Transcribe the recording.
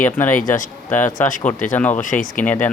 আপনারা এই চাষ করতে চান অবশ্যই স্ক্রিনে দেওয়া।